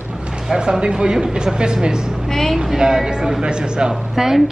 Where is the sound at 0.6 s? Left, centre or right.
Right.